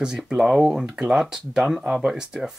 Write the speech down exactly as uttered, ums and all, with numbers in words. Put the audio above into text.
Sich blau und glatt, dann aber ist er